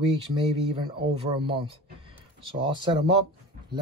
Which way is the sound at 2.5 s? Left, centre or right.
Centre.